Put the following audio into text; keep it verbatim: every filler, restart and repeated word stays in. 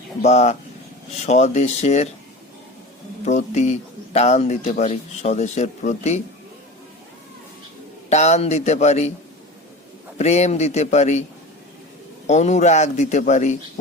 বা স্বদেশের প্রতি টান দিতে পারি, স্বদেশের প্রতি টান দিতে পারি, প্রেম দিতে পারি, অনুরাগ দিতে পারি।